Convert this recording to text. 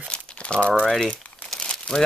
Alrighty. We